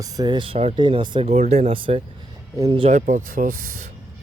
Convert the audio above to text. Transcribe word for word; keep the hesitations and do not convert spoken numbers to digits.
আছে, শার্টিন আছে, গোল্ডেন আছে, এনজয় পথস।